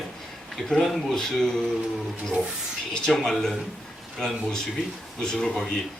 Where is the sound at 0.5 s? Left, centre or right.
Centre.